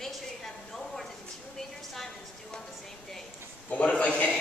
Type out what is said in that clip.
Make sure you have no more than two major assignments due on the same day. But what if I can't